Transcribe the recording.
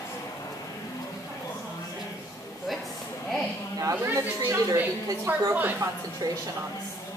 Good stay. Now, I wouldn't have treated her because you broke her concentration on the.